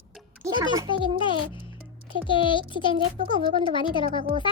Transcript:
새들백인데 되게 디자인도 예쁘고 물건도 많이 들어가고.